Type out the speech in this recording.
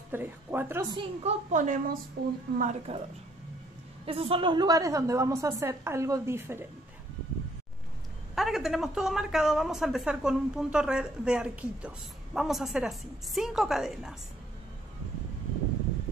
3, 4, 5, ponemos un marcador. Esos son los lugares donde vamos a hacer algo diferente. Ahora que tenemos todo marcado, vamos a empezar con un punto red de arquitos. Vamos a hacer así, 5 cadenas.